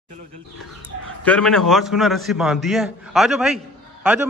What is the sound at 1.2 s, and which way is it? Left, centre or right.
A man's voice, centre.